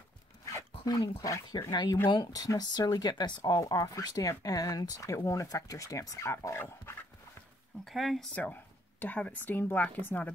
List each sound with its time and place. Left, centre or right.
0.8 s speech: left
1.2 s speech: left
1.7 s speech: left
2.3 s speech: left
7.8 s speech: centre
8.4 s speech: left